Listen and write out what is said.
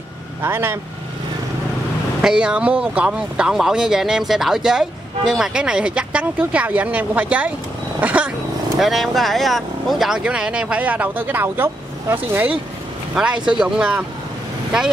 Đấy anh em. Thì mua một cọng trọn bộ như vậy anh em sẽ đỡ chế. Nhưng mà cái này thì chắc chắn trước sau gì anh em cũng phải chế. Thì anh em có thể muốn chọn kiểu này anh em phải đầu tư cái đầu chút cho suy nghĩ. Ở đây sử dụng cái.